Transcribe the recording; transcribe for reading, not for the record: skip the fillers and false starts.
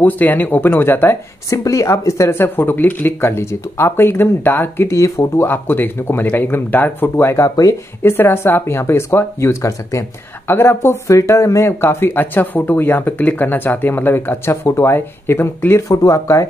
Post यानी open हो जाता है। सिंपली आप इस तरह से फोटो के लिए क्लिक कर लीजिए तो आपका एकदम डार्क किट ये फोटो आपको देखने को मिलेगा, एकदम डार्क फोटो आएगा आपको ये। इस तरह से आप यहाँ पे इसको यूज कर सकते हैं। अगर आपको फिल्टर में काफी अच्छा फोटो यहाँ पे क्लिक करना चाहते हैं, मतलब एक अच्छा फोटो आए, एकदम क्लियर फोटो आपका आए,